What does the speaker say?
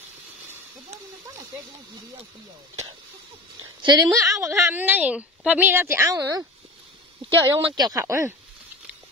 สิได้เมือเอาบักหำได้ พอมีแล้วสิเอาเหรอ เจ้ายังมาเกี่ยวข้าวเอ้ย